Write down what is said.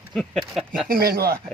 แม่นบ่